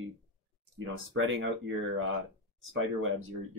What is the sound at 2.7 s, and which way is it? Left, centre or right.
Speech, right.